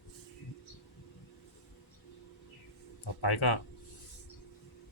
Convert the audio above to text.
ต่อไปก็